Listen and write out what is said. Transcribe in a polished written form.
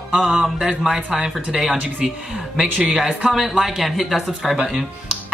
That is my time for today on GBC. Make sure you guys comment, like, and hit that subscribe button.